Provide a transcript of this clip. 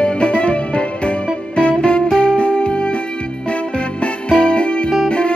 (no speech)